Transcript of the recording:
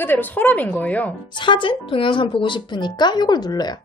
그대로 서랍인 거예요. 사진, 동영상 보고 싶으니까 이걸 눌러요.